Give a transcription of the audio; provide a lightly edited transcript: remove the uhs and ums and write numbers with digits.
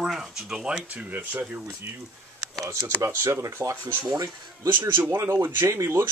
Brown, it's a delight to have sat here with you since about 7 o'clock this morning. Listeners that want to know what Jamie looks